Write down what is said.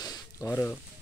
ଘର।